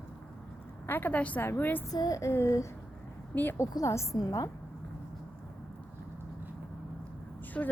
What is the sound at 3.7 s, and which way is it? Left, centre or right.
Speech, left.